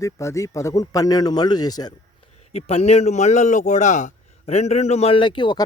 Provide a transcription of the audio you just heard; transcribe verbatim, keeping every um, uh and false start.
పది, పదకొండు, పన్నెండు మళ్ళు చేశారు. ఈ పన్నెండు మళ్ళల్లో కూడా రెండు రెండు మళ్ళకి ఒక.